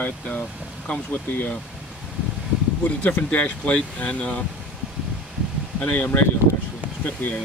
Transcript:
It comes with a different dash plate and an AM radio, actually, strictly AM.